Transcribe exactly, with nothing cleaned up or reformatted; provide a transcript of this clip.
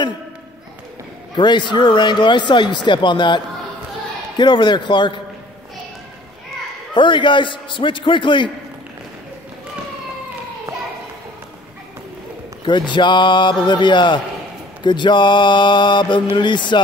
Grace, you're a wrangler. I saw you step on that. Get over there, Clark. Hurry, guys. Switch quickly. Good job, Olivia. Good job, Lisa.